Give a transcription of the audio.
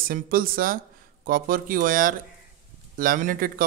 Simple सा copper की wire, laminated.